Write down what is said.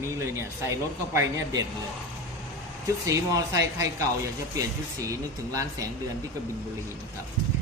นี้เลยเนี่ยใส่รถเข้าไปเนี่ยเด่นเลย ชุดสีมอเตอร์ไซค์ใครเก่าอยากจะเปลี่ยนชุดสีนึกถึงร้านแสงเดือนที่กบินทร์บุรีนะครับ